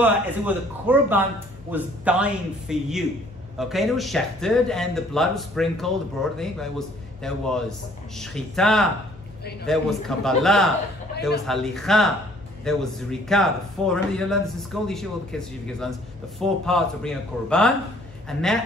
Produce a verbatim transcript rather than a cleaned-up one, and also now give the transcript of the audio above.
As it were, the korban was dying for you. Okay, and it was shechted, and the blood was sprinkled. Broadly, there was there was shchita, there was Kabbalah, there was halicha, there was zrika. The four. Remember, you learned this in school. You should all the kids, you kids learn the four parts of bringing a korban, and that.